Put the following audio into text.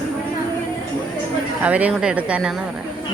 അവരെയും കൂടെ എടുക്കാനാണ് പറയുന്നത്.